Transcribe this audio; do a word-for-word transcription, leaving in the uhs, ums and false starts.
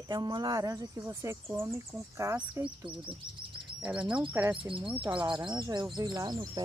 É uma laranja que você come com casca e tudo. Ela não cresce muito, a laranja, eu vi lá no pé.